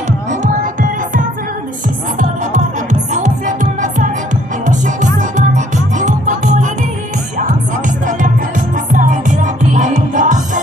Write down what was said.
Nu mă interesează, deși se stau deoparte, sufletul dansează, e roșie pus în plat, după colivie și am să gust o leacă, nu sare de la chie.